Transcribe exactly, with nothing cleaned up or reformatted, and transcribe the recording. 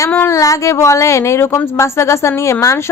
কেমন লাগে বলেন এইরকম বাচ্চা কাচ্চা নিয়ে মান।